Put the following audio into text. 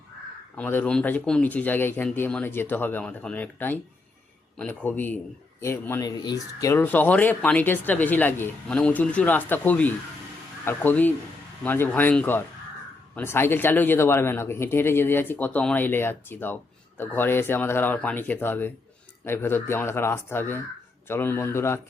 আমাদের রুমটা যে খুব নিচু জায়গা, এখান দিয়ে মানে যেতে হবে আমাদের এখন অনেকটাই, মানে খুবই মানে এই কেরল শহরে পানি টেস্টটা বেশি লাগে, মানে উঁচু নিচু রাস্তা খুবই, আর খুবই মানে যে ভয়ঙ্কর, মানে সাইকেল চালিয়েও যেতে পারবে না, হেঁটে হেঁটে যেতে যাচ্ছি, কত আমরা এলে যাচ্ছি। তাও তো ঘরে এসে আমাদের আবার পানি খেতে হবে, এর ভেতর দিয়ে আমাদের আসতে হবে। চলুন বন্ধুরা।